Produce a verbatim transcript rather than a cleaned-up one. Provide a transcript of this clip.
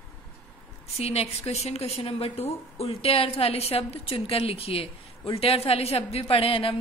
See next question, question number two, उल्टे अर्थ वाले शब्द चुनकर लिखिए। उल्टे अर्थ वाले शब्द भी पढ़े हैं ना।